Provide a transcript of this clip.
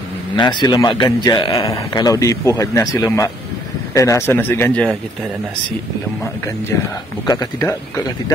Nasi lemak ganja. Kalau di Ipoh ada nasi lemak. Nasi ganja. Kita ada nasi lemak ganja. Bukakah tidak? Bukakah tidak?